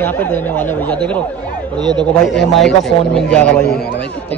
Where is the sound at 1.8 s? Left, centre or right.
Centre.